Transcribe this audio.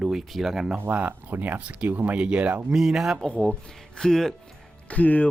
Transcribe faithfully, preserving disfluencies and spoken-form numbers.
ดูอีกทีแล้วกันเนาะว่าคนที่อัพ skill ขึ้นมาเยอะๆแล้วมีนะครับ โอ้โห คือ คือ